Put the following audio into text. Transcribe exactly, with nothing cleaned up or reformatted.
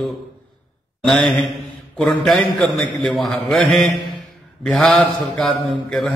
बनाए हैं, क्वारंटाइन करने के लिए वहां रहे। बिहार सरकार ने उनके रहने।